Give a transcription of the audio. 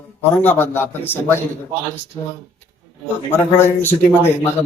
औरंगाबादला, आता संभाजीनगर, त्यावेळेस मराठवाडा युनिव्हर्सिटीमध्ये माझा.